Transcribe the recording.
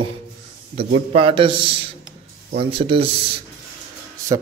The good part is, once it is